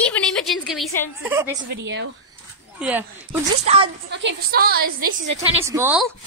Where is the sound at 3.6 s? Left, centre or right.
Centre.